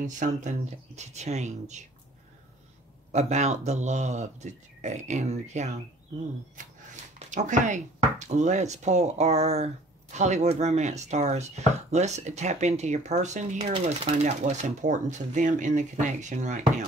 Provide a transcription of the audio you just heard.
Something to change about the love. And yeah. Okay, let's pull our Hollywood romance stars. Let's tap into your person here. Let's find out what's important to them in the connection right now.